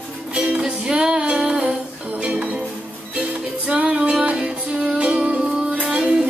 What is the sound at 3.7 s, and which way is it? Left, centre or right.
Music, centre.